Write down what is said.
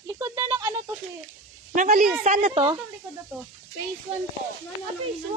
Likod na ng ano to si... Saan na to? Itong likod na to. Phase 1 po. Phase 1.